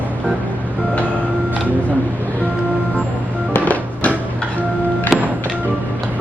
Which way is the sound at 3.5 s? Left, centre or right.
Left.